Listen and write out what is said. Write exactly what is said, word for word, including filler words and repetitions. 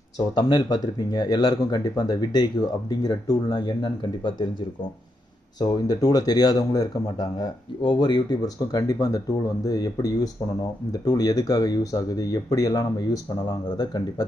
So thumbnail பார்த்துருப்பீங்க, எல்லாருக்கும் கண்டிப்பாக அந்த விட்ஐக்யூ அப்படிங்கிற டூல்னால் என்னன்னு கண்டிப்பாக தெரிஞ்சிருக்கும். ஸோ இந்த டூலை தெரியாதவங்களும் இருக்க மாட்டாங்க. ஒவ்வொரு யூடியூபர்ஸ்க்கும் கண்டிப்பாக இந்த டூல் வந்து எப்படி யூஸ் பண்ணணும், இந்த டூல் எதுக்காக யூஸ் ஆகுது, எப்படியெல்லாம் நம்ம யூஸ் பண்ணலாங்கிறத கண்டிப்பாக.